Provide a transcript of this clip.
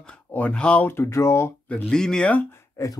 on how to draw the linear as